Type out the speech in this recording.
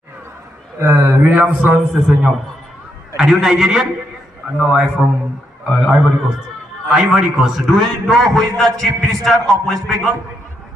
Williamson Sessegnon. Are you Nigerian? No, I'm from Ivory Coast. Ivory Coast. Do you know who is the Chief Minister of West Bengal?